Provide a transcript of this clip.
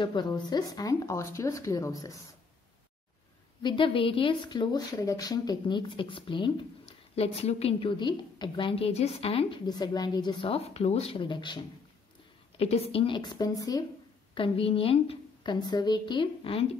Osteoporosis and osteosclerosis. With the various closed reduction techniques explained, let's look into the advantages and disadvantages of closed reduction. It is inexpensive, convenient, conservative and